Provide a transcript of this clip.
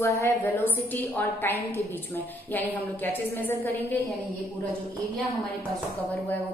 है वेलोसिटी और टाइम के बीच में, यानी हम लोग क्या चीज मेजर करेंगे, यानी ये पूरा जो एरिया हमारे पास जो कवर हुआ है वो।